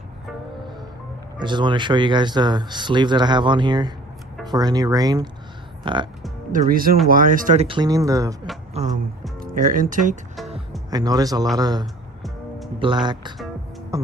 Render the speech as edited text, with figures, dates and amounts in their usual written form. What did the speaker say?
I just want to show you guys the sleeve that I have on here for any rain. The reason why I started cleaning the air intake, I noticed a lot of black.